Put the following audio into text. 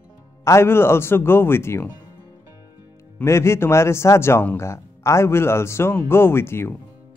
I will also go with you. मैं भी तुम्हारे साथ जाऊंगा। I will also go with you.